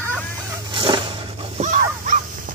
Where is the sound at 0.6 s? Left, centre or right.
Right.